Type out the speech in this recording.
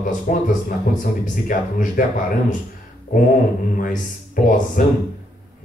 Das contas, na condição de psiquiatra, nos deparamos com uma explosão.